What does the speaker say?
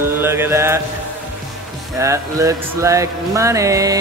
Look at that. That looks like money.